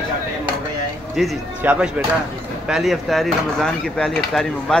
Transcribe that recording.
का टाइम हो गया है। जी जी, शाबाश बेटा, पहली अफ्तारी रमज़ान की पहली अफ्तारी मुबारक।